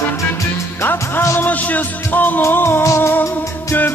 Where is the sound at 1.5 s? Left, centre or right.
Centre.